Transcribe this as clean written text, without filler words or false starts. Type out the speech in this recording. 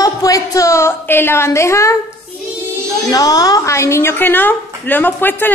¿Hemos puesto en la bandeja? Sí. No, hay niños que no. Lo hemos puesto en